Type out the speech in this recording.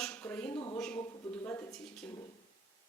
Нашу країну можемо побудувати тільки ми.